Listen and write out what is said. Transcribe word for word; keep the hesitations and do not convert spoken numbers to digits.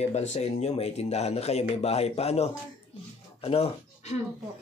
Bal sa inyo, may tindahan na kayo, may bahay pa, ano? Ano? Opo.